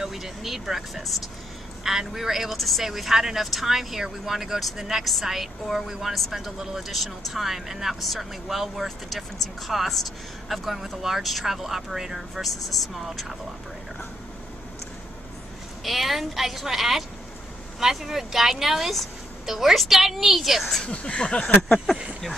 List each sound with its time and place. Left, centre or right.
0.0 s speech: centre
8.8 s speech: centre
15.8 s speech: centre
20.8 s a sound: left